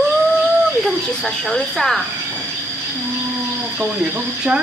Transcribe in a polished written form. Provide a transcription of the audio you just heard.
Nkeeg tsis xav sawv li xwb. Koj niam koj kuj tsab.